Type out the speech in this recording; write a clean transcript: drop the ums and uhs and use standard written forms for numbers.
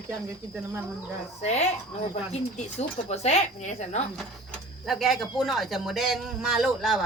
จันก็กินแต่น้ำมันมันได้ แซ่บโอ้บ่กินดิซุปก็บ่แซ่บนี่ซั่นเนาะ แล้วแกกับปูน้อยจะหมูแดงมาโลดแล้ว.